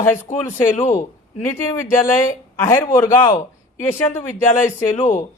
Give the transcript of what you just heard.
High school Selu, Nitin Vidyalaya Aher Borgaon, Yashwant Vidyalaya Selu.